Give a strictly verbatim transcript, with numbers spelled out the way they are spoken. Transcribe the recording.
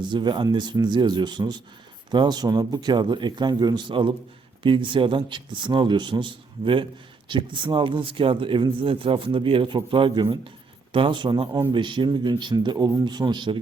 Ve anne isminizi yazıyorsunuz. Daha sonra bu kağıdı ekran görüntüsü alıp bilgisayardan çıktısını alıyorsunuz ve çıktısını aldığınız kağıdı evinizin etrafında bir yere toprağa gömün. Daha sonra on beş yirmi gün içinde olumlu sonuçları